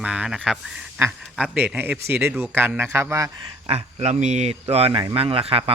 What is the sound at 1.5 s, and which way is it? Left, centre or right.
A man's voice, right.